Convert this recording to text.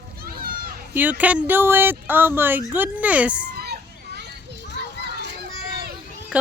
You can do it. Oh my goodness.